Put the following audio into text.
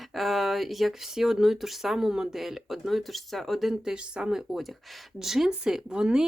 Як всі одну і ту ж саму модель, один той ж самий одяг. Джинси, вони.